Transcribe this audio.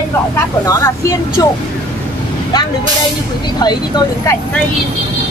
Tên gọi khác của nó là Thiên Trụ. Đang đứng ở đây như quý vị thấy thì tôi đứng cạnh cây.